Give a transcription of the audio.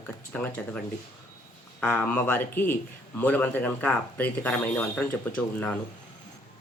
ఖచ్చితంగా చదవండి. ఆ అమ్మవారికి మూలమంత్రం కనుక ప్రీతికరమైన మంత్రం చెప్పుచూ ఉన్నాను.